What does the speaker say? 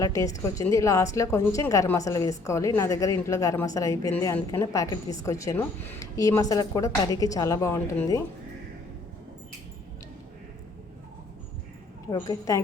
టేస్ట్గా వచ్చింది. లాస్ట్లో కొంచెం గరం మసాలా వేసుకోవాలి. నా దగ్గర ఇంట్లో గరం మసాలా అయిపోయింది, అందుకనే ప్యాకెట్ తీసుకొచ్చాను. ఈ మసాలా కూడా కర్రీకి చాలా బాగుంటుంది. Okay, thank.